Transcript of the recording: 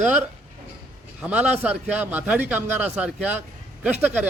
जर हमालासारख्या, माथाडी कामगारासारख्या कष्टकऱ्या.